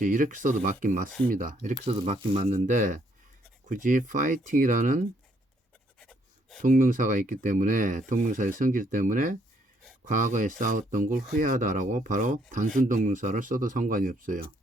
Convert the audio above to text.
이렇게 써도 맞긴 맞습니다. 이렇게 써도 맞긴 맞는데 굳이 fighting이라는 동명사가 있기 때문에, 동명사의 성질 때문에 과거에 싸웠던 걸 후회하다라고 바로 단순 동명사를 써도 상관이 없어요.